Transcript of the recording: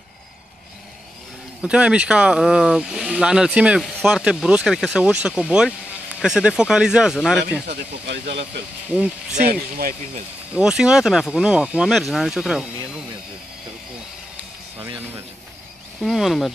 Nu te mai mișca la înălțime foarte brusc, adică să urci, să cobori, că se defocalizează, n-are timp. La mine s-a defocalizat la fel. Nici nu mai filmez. O singură dată mi-a făcut, nu, acum merge, n-are nicio treabă. Nu, mie nu merge, te rog frumos. La mine nu merge. Cum nu merge?